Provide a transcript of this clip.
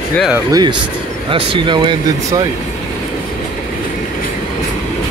Yeah, at least. I see no end in sight.